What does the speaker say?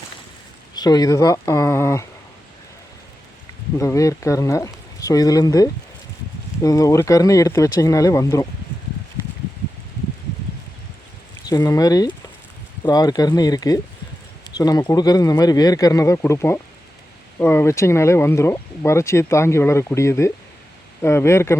So இதுதான் இந்த வேர்க்கருணை. So இதுலேருந்து இந்த ஒரு கருணை எடுத்து வச்சிங்கனாலே வந்துடும். ஸோ இந்த மாதிரி ஒரு 6 கருணை இருக்குது. ஸோ நம்ம கொடுக்குறது இந்த மாதிரி வேர்க்கருணை தான் கொடுப்போம். வச்சிங்கனாலே வந்துடும். வறட்சியை தாங்கி வளரக்கூடியது வேர்க்கருணை.